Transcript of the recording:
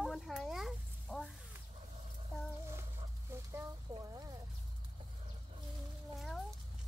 Muốn hái á? Nó to quá.